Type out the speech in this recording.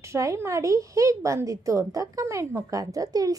Try ಮಾಡಿ ಹೇಗೆ ಬಂದಿತ್ತು ಅಂತ ಕಮೆಂಟ್ ಮುಖಾಂತರ ತಿಳಿಸಿ.